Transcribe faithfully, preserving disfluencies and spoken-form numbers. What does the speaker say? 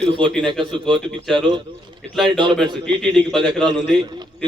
Fourteen acres కోర్టుకి ఇచ్చారు. ఇట్లాంటి డెవలప్మెంట్స్ టీటీడీకి పది ఎకరాలు ఉంది.